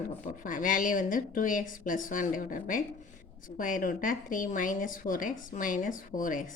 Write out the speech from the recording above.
Value வந்து 2x plus 1 divided by square root of 3 minus 4x minus 4x.